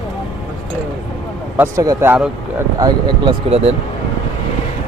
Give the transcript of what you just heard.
5 টাকাতে আরো এক গ্লাস করে দেন।